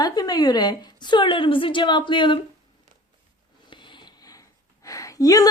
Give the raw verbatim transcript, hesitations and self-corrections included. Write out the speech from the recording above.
Takvime göre sorularımızı cevaplayalım. Yılın